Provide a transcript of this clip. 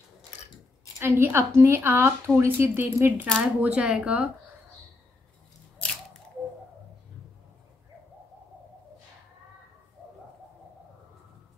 And ये अपने आप थोड़ी सी देर में ड्राई हो जाएगा।